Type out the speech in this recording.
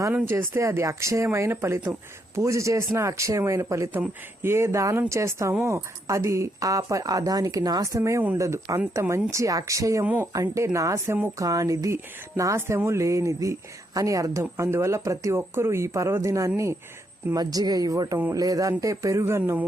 దానం చేస్తే అది అక్షయమైన ఫలితం. పూజ చేసిన అక్షయమైన ఫలితం. ఏ దానం చేస్తామో అది దానికి నాశమే ఉండదు. అంత మంచి అక్షయము అంటే నాశము కానిది, నాశము లేనిది అని అర్థం. అందువల్ల ప్రతి ఒక్కరూ ఈ పర్వదినాన్ని మజ్జిగ ఇవ్వటం, లేదంటే పెరుగన్నము.